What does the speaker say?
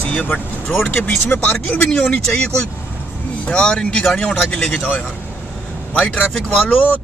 चाहिए, but road के बीच में पार्किंग भी नहीं होनी चाहिए कोई यार। इनकी गाड़ियां उठा के लेके जाओ यार। भाई ट्रैफिक वालों।